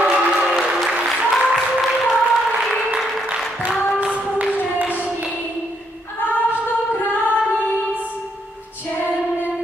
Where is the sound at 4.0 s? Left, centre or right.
Right.